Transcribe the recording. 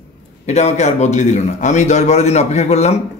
এটা আমাকে আর বদলে দিল না। আমি 10-12 দিন অপেক্ষা করলাম।